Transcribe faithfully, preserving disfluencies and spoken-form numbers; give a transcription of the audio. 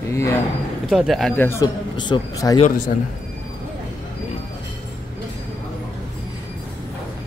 Iya, itu ada ada sup sup sayur di sana.